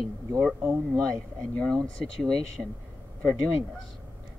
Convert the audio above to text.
Your own life and your own situation for doing this.